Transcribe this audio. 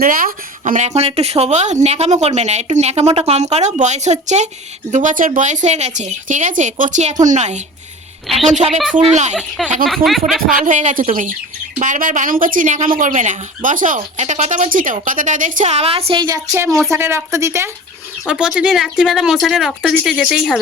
বন্ধুরা, আমরা এখন একটু শোবো। ন্যাকামো করবে না, একটু ন্যাকামোটা কম করো। বয়স হচ্ছে, 2 বছর বয়স হয়ে গেছে, ঠিক আছে? কচি এখন নয়, এখন সবে ফুল নয়, এখন ফুল ফুটে ফল হয়ে গেছে। তুমি বারবার বারণ করছি ন্যাকামো করবে না, বসো। একটা কথা বলছি তো, কথাটা দেখছো? আবার সেই যাচ্ছে মশাকে রক্ত দিতে। ওর প্রতিদিন রাত্রিবেলা মশাকে রক্ত দিতে যেতেই হবে।